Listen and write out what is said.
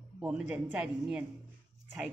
我们人在里面才。